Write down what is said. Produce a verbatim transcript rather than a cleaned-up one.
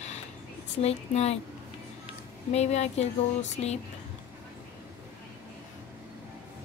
It's late night. Maybe I can go to sleep.